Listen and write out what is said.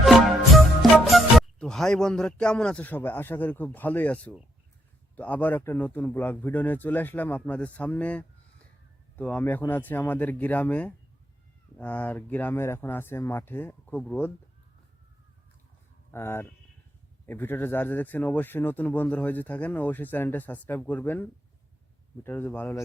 তো হাই বন্ধুরা, কেমন আছো সবাই? আশা করি খুব ভালোই আছো। তো আবার একটা নতুন ব্লগ ভিডিও নিয়ে চলে আসলাম আপনাদের সামনে। তো আমি এখন আছি আমাদের গ্রামে, আর গ্রামের এখন আছে মাঠে, খুব রোদ। আর এই ভিডিওটা যারা যারা দেখছেন অবশ্যই নতুন বন্ধুরা হয়ে যদি থাকেন অবশ্যই চ্যানেলটা সাবস্ক্রাইব করবেন, ভিডিওটা যদি ভালো লাগে।